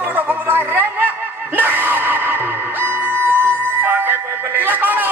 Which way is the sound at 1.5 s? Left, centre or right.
Right.